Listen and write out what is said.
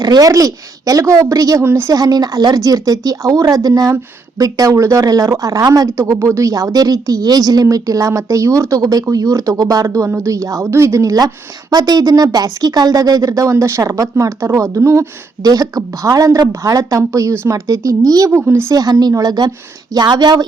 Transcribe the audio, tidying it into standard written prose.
Rarely ಎಲ್ಗೋ ಒಬ್ಬರಿಗೆ ಹುಣಸೆ ಹಣ್ಣಿನ ಅಲರ್ಜಿ ಇರ್ತೈತಿ, ಅವ್ರು ಅದನ್ನು ಬಿಟ್ಟ ಉಳ್ದವ್ರೆಲ್ಲರೂ ಆರಾಮಾಗಿ ತೊಗೋಬೋದು. ಯಾವುದೇ ರೀತಿ ಏಜ್ ಲಿಮಿಟ್ ಇಲ್ಲ, ಮತ್ತು ಇವ್ರು ತೊಗೋಬೇಕು ಇವ್ರು ತೊಗೋಬಾರ್ದು ಅನ್ನೋದು ಯಾವುದೂ ಇದನ್ನಿಲ್ಲ. ಮತ್ತು ಇದನ್ನು ಬ್ಯಾಸ್ಗೆ ಕಾಲದಾಗ ಇದ್ರದ ಒಂದು ಶರ್ಬತ್ ಮಾಡ್ತಾರೋ, ಅದನ್ನು ದೇಹಕ್ಕೆ ಭಾಳ ಅಂದ್ರೆ ಭಾಳ ತಂಪು ಯೂಸ್ ಮಾಡ್ತೈತಿ. ನೀವು ಹುಣಸೆ ಹಣ್ಣಿನೊಳಗೆ ಯಾವ್ಯಾವ